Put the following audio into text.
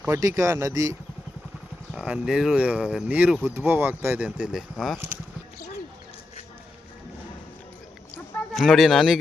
ಸ್ಫಟಿಕ ನದಿ ನೀರು ಉದ್ಭವ ಆಗ್ತಾ ಇದೆ ಅಂತ ಇಲ್ಲಿ. ನೋಡಿ, ನಾನೀಗ.